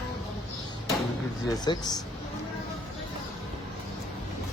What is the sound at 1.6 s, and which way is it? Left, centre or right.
Speech, centre.